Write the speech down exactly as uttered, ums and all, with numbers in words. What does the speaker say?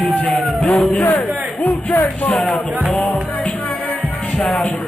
D J in the building. Wu-Tang, Shout out to Paul. Shout out to